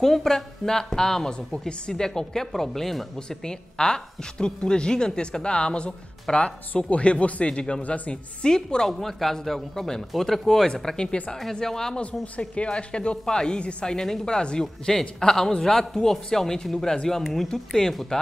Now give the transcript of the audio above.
Compra na Amazon, porque se der qualquer problema, você tem a estrutura gigantesca da Amazon para socorrer você, digamos assim, se por algum acaso der algum problema. Outra coisa, para quem pensa, ah, Raziel, a Amazon não sei o que, eu acho que é de outro país, isso aí não é nem do Brasil. Gente, a Amazon já atua oficialmente no Brasil há muito tempo, tá?